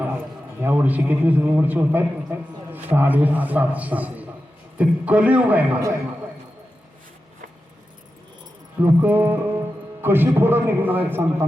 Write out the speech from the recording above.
या वर्षी किती वर्ष होत आहे? 750. ते कलियुग आहे. लोक कशी पुढं निघणार आहेत संतांना?